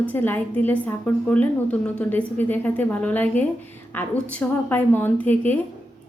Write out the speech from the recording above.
Like দিলে, support করলে নতুন নতুন রেসিপি দেখাতে ভালো লাগে আর উৎসাহ পাই মন থেকে।